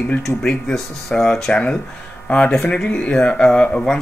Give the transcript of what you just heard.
Able to break this channel. Definitely once.